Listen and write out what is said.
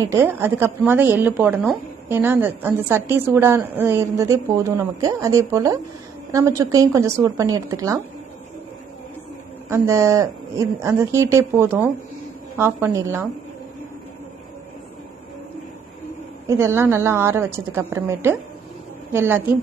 அதுக்கப்புறமா தான் எள்ளு போடணும். ஏன்னா அந்த சட்டி சூடாக இருந்ததே போதும் நமக்கு. அதே போல் நம்ம சுக்கையும் கொஞ்சம் சூடு பண்ணி எடுத்துக்கலாம். அந்த அந்த ஹீட்டே போதும், ஆஃப் பண்ணிடலாம். இதெல்லாம் நல்லா ஆற வச்சதுக்கு அப்புறமேட்டு எல்லாத்தையும்.